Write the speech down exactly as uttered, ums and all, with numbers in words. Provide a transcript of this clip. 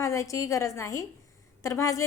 भाजायचीही गरज नाही. तर भाजले.